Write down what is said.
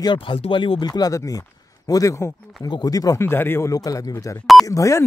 और फालतू वाली वो बिल्कुल आदत नहीं है। वो देखो उनको खुद ही प्रॉब्लम जा रही है, वो लोकल आदमी बेचारे। भैया।